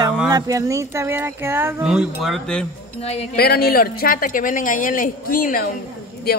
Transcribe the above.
Una piernita hubiera quedado. Muy fuerte. Pero ni la horchata que venden ahí en la esquina.